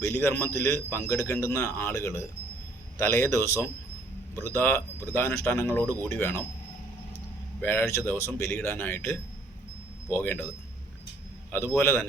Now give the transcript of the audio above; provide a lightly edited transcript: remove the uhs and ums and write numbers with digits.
ബലികർമ്മത്തിൽ പങ്കെടുക്കേണ്ടുന്ന ആളുകൾ തലേ ദിവസം വ്രതാനുഷ്ഠാനങ്ങളോട് കൂടി വേണം വ്യാഴാഴ്ച ദിവസം ബലിയിടാനായിട്ട് പോകേണ്ടത്. അതുപോലെ തന്നെ.